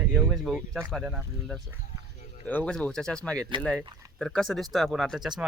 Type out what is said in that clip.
योगेश भाऊ, चष्मा द्या ना आपल्याला जसं. योगेश भाऊचा चष्मा घेतलेला आहे, तर कसं दिसतोय आपण आता चष्मा?